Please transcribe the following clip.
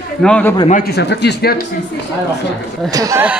No dobre, majte sa pekne sviatky.